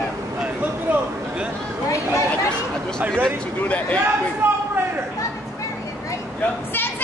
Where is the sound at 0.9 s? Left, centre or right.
Right.